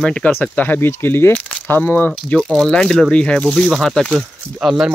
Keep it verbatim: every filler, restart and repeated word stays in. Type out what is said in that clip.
कर सकता है बीज के लिए। हम जो ऑनलाइन डिलीवरी है वो भी वहाँ तक ऑनलाइन।